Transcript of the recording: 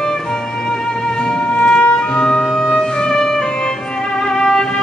(no speech)